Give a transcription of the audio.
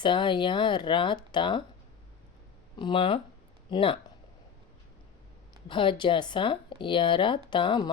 ಸ ಯ ರ ತ ಮ ನ, ಭಜ ಸ ಯರ ತ.